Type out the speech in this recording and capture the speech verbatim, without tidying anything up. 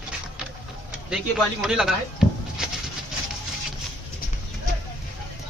देखिए बॉइलिंग होने लगा है।